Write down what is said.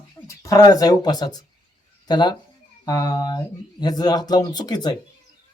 फराळाचं आहे उपासाचं, त्याला ह्याचं हात लावून चुकीचं आहे.